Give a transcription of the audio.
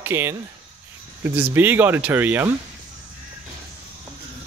In to this big auditorium.